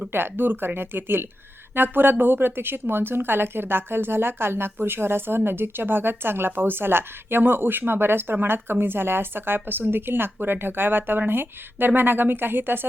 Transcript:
त्रुट्या दूर करण्यात येतील. नागपुरात बहुप्रतीक्षित मान्सून काल अखेर दाखल झाला. काल नागपूर शहरासह नजीकच्या भागात चांगला पाऊस झाला. यामुळे उष्मा बऱ्याच प्रमाणात कमी झाला आहे. आज सकाळपासून देखील नागपुरात ढगाळ वातावरण आहे. दरम्यान आगामी काही तासात.